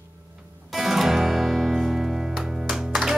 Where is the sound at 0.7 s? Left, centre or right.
Centre.